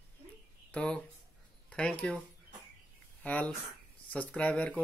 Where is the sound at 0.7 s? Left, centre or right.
Centre.